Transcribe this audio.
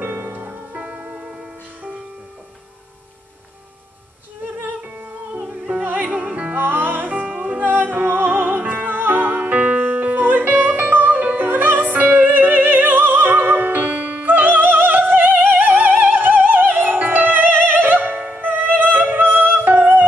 Germoglia in un vaso una rosa, foglia a foglia la spia, così gentile e la.